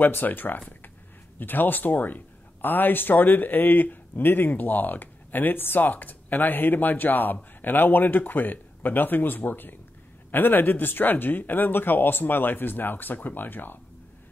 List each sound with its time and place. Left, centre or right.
0.0 s speech: left